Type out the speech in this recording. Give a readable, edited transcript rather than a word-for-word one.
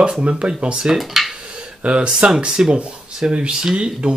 Faut même pas y penser. 5, c'est bon, c'est réussi. Donc.